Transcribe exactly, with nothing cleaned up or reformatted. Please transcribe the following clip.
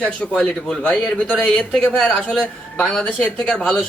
একশো quality full ভাই। এর ভিতরে এর থেকে ভাই আর আসলে বাংলাদেশে এর থেকে আর ভালো।